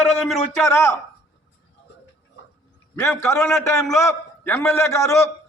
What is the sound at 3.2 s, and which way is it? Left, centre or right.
A man's voice, centre.